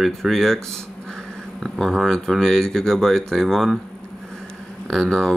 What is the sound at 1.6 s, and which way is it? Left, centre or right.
Speech, centre.